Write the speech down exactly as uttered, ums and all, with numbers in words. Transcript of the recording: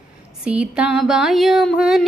सीताबाय म्हणे.